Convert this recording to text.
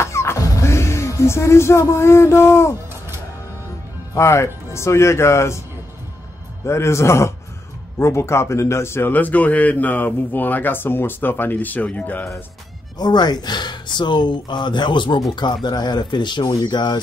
He said he shot my hand off. All right, so yeah, guys, that is RoboCop in a nutshell. Let's go ahead and move on. I got some more stuff I need to show you guys. All right, so that was RoboCop that I had to finish showing you guys.